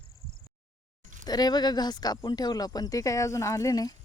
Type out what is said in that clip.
तर हे बघा, घास कापून ठेवला, पण ते काही अजून आले नाही.